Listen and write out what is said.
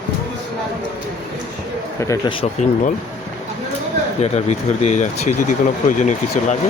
এটা একটা shopping mall, যেটার ভিতর দিয়ে যাচ্ছি। যদি কোনো প্রয়োজনীয় কিছু লাগে।